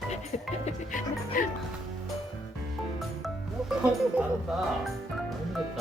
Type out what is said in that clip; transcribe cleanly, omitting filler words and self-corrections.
잘한다. 너무 좋다.